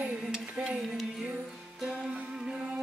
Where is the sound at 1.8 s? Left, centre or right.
Centre.